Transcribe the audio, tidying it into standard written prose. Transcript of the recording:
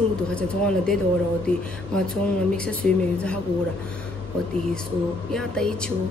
འདུག་ཁ་ཅིག་ཚོང་ཁང་ལ་བསྡད་འདུག་ར། འོ་དེ་ང་ཚོང་ལ་དམིགས་བསལ་བཟོས་མེད་ཡོད་ཚ་ཧ་གོ་ར། འོ་དེ་གི་སོ་ཡ་ད་ཡི་ཆུ།